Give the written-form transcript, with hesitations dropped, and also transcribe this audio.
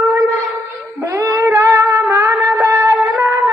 বীর মানবের।